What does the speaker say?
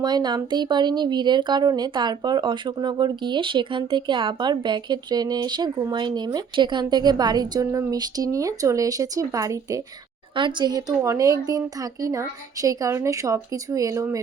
গুমায় নামতেই পারিনি ভিড়ের কারণে। তারপর অশোকনগর গিয়ে সেখান থেকে আবার ব্যাকে ট্রেনে এসে গুমায় নেমে সেখান থেকে বাড়ির জন্য মিষ্টি নিয়ে চলে এসেছি বাড়িতে। আর যেহেতু অনেক দিন থাকি না, সেই কারণে সব কিছু এলোমেলো।